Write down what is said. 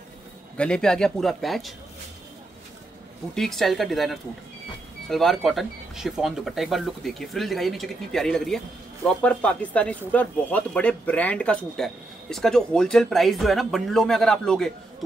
गले पे आ गया पूरा patch, boutique style का designer suit, salwar cotton, chiffon dupatta. एक बार लुक देखिए, फ्रिल दिखाइए नीचे कितनी प्यारी लग रही है। प्रॉपर पाकिस्तानी सूट है और बहुत बड़े ब्रांड का सूट है। इसका जो होलसेल प्राइस जो है ना, बंडलों में अगर आप लोगे तो।